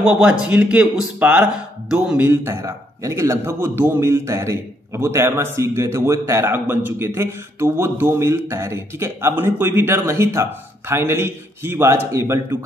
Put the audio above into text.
हुआ, वह झील के उस पार 2 मील तैरा, यानी कि लगभग वो 2 मील तैरे। अब वो तैरना सीख गए थे, वो एक तैराक बन चुके थे, तो वो 2 मील तैरे, ठीक है। अब उन्हें कोई भी डर नहीं था। Finally he was able to